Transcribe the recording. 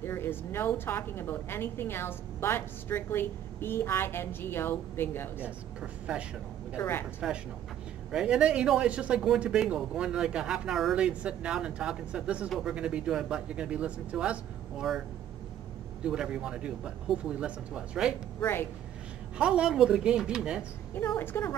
There is no talking about anything else but strictly BINGO bingos. Yes, professional. We got to be professional, right? And then, you know, it's just like going to bingo, going like a half an hour early and sitting down and talking. So this is what we're going to be doing, but you're going to be listening to us or do whatever you want to do, but hopefully listen to us, right? Right. How long will the game be, Nance? You know, it's going to